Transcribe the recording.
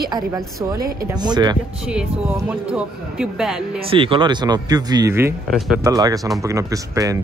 Arriva il sole ed è molto più acceso, molto più belle. Sì, i colori sono più vivi rispetto a là che sono un pochino più spenti.